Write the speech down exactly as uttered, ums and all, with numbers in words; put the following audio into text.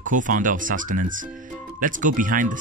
Co-founder of Sustenance. Let's go behind the